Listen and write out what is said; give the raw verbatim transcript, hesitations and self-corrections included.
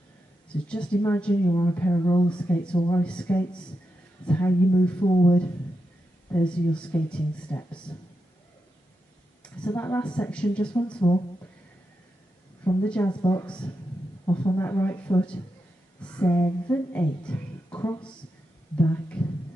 So just imagine you're on a pair of roller skates or ice skates. That's how you move forward. Those are your skating steps. So that last section, just once more, from the jazz box, off on that right foot, seven, eight, cross, back,